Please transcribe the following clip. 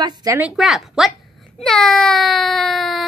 Then it grab. What? No!